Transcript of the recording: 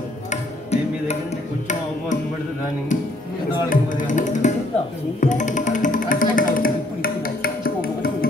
నేను మీ దగ్గర నుంచి కొంచెం అవకాశం పడితే దాన్ని. ఇప్పుడు.